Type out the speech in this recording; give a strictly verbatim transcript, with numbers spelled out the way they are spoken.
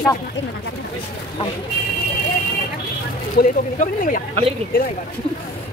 बोले टोकरी टोकरी नहीं भैया, हमें लेके नहीं दे दो एक बार।